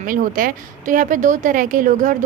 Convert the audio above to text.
होता है। तो यहाँ पे दो तरह के लोग हैं और।